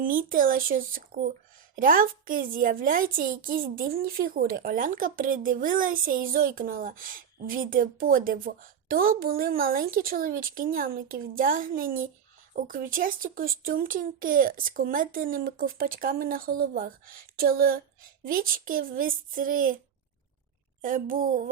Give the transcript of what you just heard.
Помітила, що з курявки з'являються якісь дивні фігури. Олянка придивилася і зойкнула від подиву. То були маленькі чоловічки-нямлики, вдягнені у квітчасті костюмчики з кумедними ковпачками на головах. Чоловічки вистрибували.